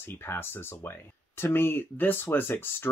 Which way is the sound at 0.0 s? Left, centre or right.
Left.